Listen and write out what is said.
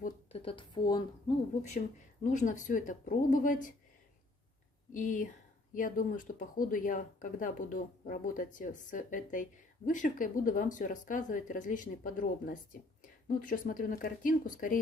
Вот этот фон. Ну, в общем, нужно все это пробовать. И я думаю, что по ходу я, когда буду работать с этой вышивкой, буду вам все рассказывать, различные подробности. Ну, вот еще смотрю на картинку, скорее